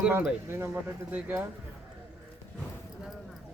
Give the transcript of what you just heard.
ভাই। দুই নম্বরটা একটু দেখে।